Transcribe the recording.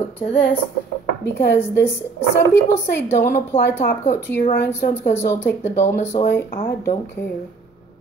To this, because this, some people say don't apply top coat to your rhinestones because it'll take the dullness away. I don't care.